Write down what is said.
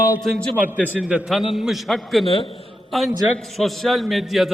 6. Maddesinde tanınmış hakkını ancak sosyal medyada.